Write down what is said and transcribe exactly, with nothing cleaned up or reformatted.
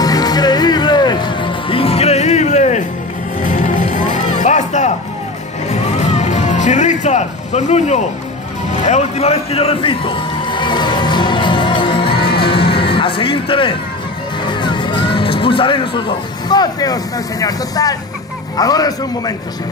Increíble! Increíble! Basta! Sir Richard, don Nuño, é a última vez que yo repito. A seguinte vez, expulsarei os dous. Bóteos, meu señor, total. Agora é un momento, Sir.